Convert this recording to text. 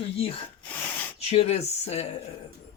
Їх через.